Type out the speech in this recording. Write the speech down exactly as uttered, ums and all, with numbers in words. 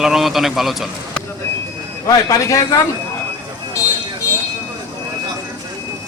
আল্লাহর রহমতে অনেক ভালো চলে। ভাই, পানি খেয়ে যান।